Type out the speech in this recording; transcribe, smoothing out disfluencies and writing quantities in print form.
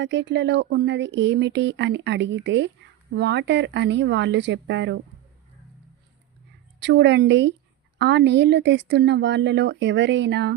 బకెట్లలో ఉన్నది ఏమిటి అని అడిగితే వాటర్ అని వాళ్ళు చెప్పారు. చూడండి, ఆ నీళ్లు తెస్తున్న వాళ్ళలో ఎవరైనా.